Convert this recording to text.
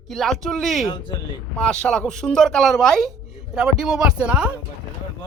কি লাল চুল্লি? মাশাআল্লাহ, খুব সুন্দর কালার ভাই। এটা আবার ডিমও পারছে না?